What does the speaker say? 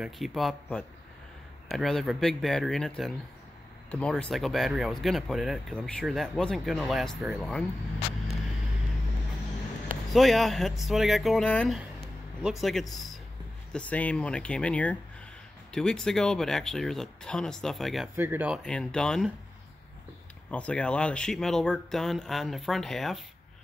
Keep up, but I'd rather have a big battery in it than the motorcycle battery I was going to put in it, because I'm sure that wasn't going to last very long. So yeah, that's what I got going on. It looks like it's the same when I came in here 2 weeks ago, but actually there's a ton of stuff I got figured out and done. Also got a lot of the sheet metal work done on the front half.